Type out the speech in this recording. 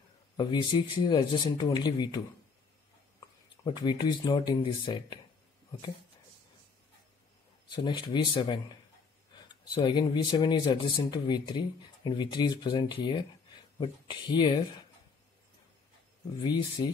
V6 is adjacent to only V2, but V2 is not in this set. Okay, so next V7. So again V7 is adjacent to V3 and V3 is present here, but here V6